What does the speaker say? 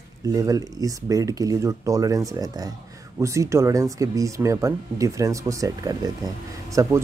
Level इस bed के लिए जो टॉलरेंस रहता है उसी टॉलरेंस के बीच में अपन डिफरेंस को सेट कर देते हैं। सपोज।